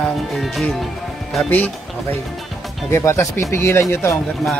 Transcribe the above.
Engine. Copy? Okay. Okay pa. Tapos pipigilan nyo to hanggat